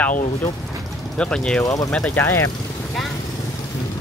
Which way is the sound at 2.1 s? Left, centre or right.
Left.